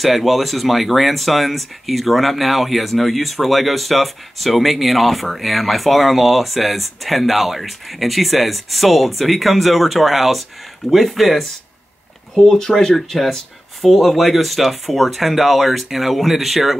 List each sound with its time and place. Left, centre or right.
0.0 s speech: centre
12.4 s speech: centre
12.9 s speech: centre